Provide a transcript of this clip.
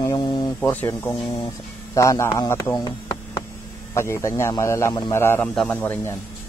Yung portion kung saan aangat tong pagitan niya, malalaman, mararamdaman mo rin yan.